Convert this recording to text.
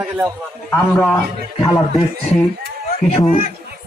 আমরা খেলা দেখছি, কিছু।